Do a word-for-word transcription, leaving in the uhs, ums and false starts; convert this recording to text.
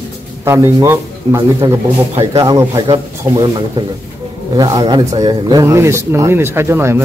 Turning o nangwi thangkha, bo phaika, ang phaika, somoy nangwi thangkha. Ang ani chaya hinwi. Nwng nini nwng nini side no.